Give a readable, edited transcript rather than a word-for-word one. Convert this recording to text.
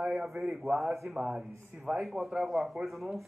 Averiguar as imagens. Se vai encontrar alguma coisa, não.